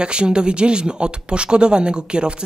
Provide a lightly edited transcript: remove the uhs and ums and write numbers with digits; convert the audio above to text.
Jak się dowiedzieliśmy od poszkodowanego kierowcy.